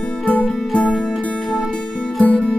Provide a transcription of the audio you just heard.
(no speech)